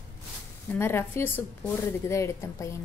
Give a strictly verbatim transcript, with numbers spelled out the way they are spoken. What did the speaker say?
இந்த மாதிரி ரஃப்யூஸ் போடுறதுக்கு தான் எடுத்தேன் பையன்.